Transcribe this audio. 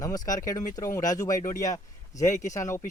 નમસ્કાર ખેડૂત મિત્રો, હું રાજુભાઈ ડોડિયા, જય કિસાન.